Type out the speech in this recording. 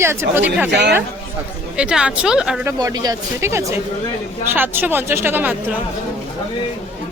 যাচ্ছে প্রদীপ ঢাকাই। হ্যাঁ, এটা আঁচল আর ওটা বডি যাচ্ছে, ঠিক আছে? 750 টাকা মাত্র।